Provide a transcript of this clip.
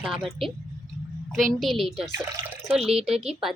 కాబట్టి 20 litres. So లీటర్కి 10.